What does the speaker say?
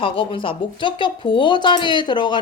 과거분사, 목적격 보어 자리에 들어가는.